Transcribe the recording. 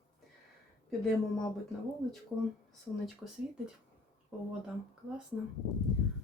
Підемо, мабуть, на вуличку. Сонечко світить, погода класна.